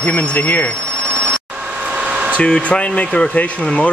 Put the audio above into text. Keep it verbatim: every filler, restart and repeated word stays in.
Humans to hear. To try and make the rotation of the motor